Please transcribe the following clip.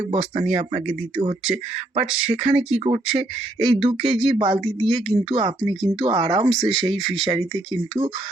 বস্তা নিয়ে আপনাকে দিতে হচ্ছে। বাট সেখানে কি করছে, এই 2 কেজির বালতি দিয়ে কিন্তু আপনি কিন্তু আরামসে সেই ফিশারিতে কিন্তু।